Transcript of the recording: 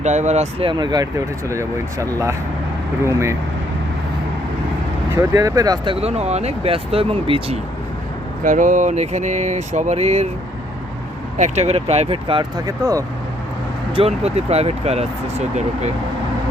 Driver আসলে আমরা গাড়িতে উঠে চলে যাবো ইনশাল্লাহ রুমে। সৌদি আরবের রাস্তাগুলো না অনেক ব্যস্ত এবং বিজি, কারণ এখানে সবারই একটা করে প্রাইভেট কার থাকে, তো জন প্রতি প্রাইভেট কার আছে সৌদি আরবে।